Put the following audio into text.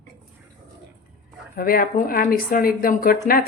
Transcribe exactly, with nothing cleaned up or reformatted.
હવે આપણું આ મિશ્રણ એકદમ ઘટ ના.